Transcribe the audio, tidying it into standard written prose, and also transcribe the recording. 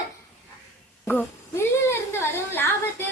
மில்லிலிருந்து வரும் லாபத்தில்.